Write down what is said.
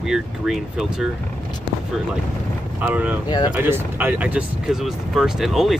Weird green filter for like, I don't know. Yeah, that's weird. I just, because it was the first and only